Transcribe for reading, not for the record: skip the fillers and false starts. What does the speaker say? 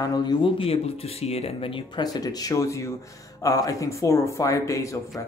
You will be able to see it, and when you press it, it shows you I think 4 or 5 days of